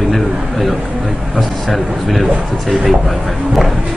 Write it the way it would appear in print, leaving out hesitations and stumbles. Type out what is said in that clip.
We knew, they must have sounded because we knew the TV programme.